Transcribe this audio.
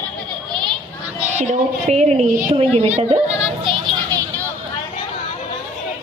இதோ பேரணி துவங்கிவிட்டது.